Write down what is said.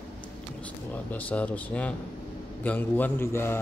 Ada seharusnya gangguan juga.